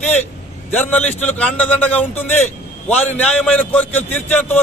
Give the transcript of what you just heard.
జర్నలిస్టులకు అండదండగా ఉంటుంది. వారి న్యాయమైన కోరికలు తీర్చేంత.